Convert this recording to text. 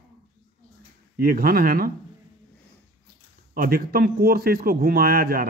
ये घन है ना, अधिकतम कोर से इसको घुमाया जा रहा।